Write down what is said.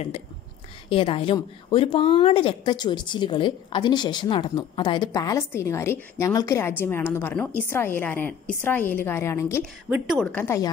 ഏതായാലും ഒരുപാട് രക്തച്ചൊരിച്ചിലുകൾ അതിനുശേഷം നടന്നു. അതായത് പാലസ്തീനുകാർ ഞങ്ങൾക്ക് രാജ്യം വേണമെന്ന് പറഞ്ഞു, ഇസ്രായേലുകാരാണെങ്കിൽ വിട്ടുകൊടുക്കാൻ തയ്യാറായില്ല.